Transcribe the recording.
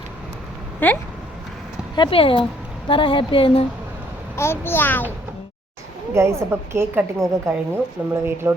Happy ആയോ? പറ, happy ആയെന്ന്. ഗൈസ്, അപ്പം കേക്ക് കട്ടിംഗ് ഒക്കെ കഴിഞ്ഞു. നമ്മൾ വീട്ടിലോട്ട്.